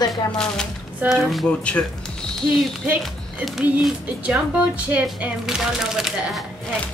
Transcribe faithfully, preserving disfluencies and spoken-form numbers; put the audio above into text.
The camera. So jumbo chips. He picked these jumbo chips, and we don't know what the heck.